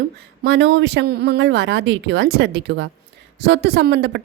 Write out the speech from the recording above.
മനോവിഷമങ്ങൾ വരാതിരിക്കുവാൻ ശ്രദ്ധിക്കുക. സ്വത്ത് സംബന്ധപ്പെട്ട